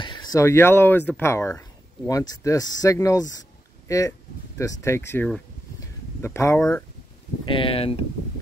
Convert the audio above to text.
So yellow is the power. Once this signals it, this takes the power and